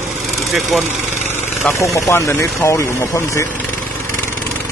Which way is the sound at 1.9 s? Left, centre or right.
Left.